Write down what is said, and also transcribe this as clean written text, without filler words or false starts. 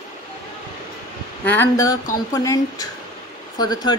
And the component for the third